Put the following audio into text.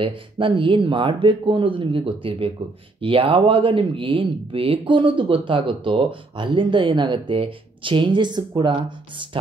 ನಾನು ಏನು ಮಾಡಬೇಕು ಅನ್ನೋದು ನಿಮಗೆ ಗೊತ್ತಿರಬೇಕು. ಯಾವಾಗ ನಿಮ್ಗೆ ಏನು ಬೇಕು ಅನ್ನೋದು ಗೊತ್ತಾಗುತ್ತೋ ಅಲ್ಲಿಂದ ಏನಾಗುತ್ತೆ, ಚೇಂಜಸ್ ಕೂಡ.